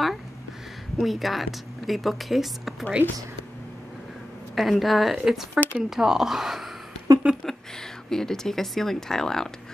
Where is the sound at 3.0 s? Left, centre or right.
Left.